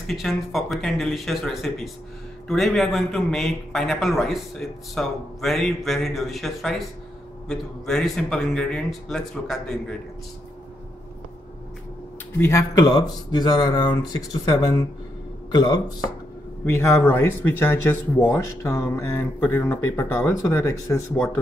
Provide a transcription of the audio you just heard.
Kitchen for quick and delicious recipes. Today we are going to make pineapple rice. It's a very, very delicious rice with very simple ingredients. Let's look at the ingredients. We have cloves. These are around 6 to 7 cloves. We have rice, which I just washed and put it on a paper towel so that excess water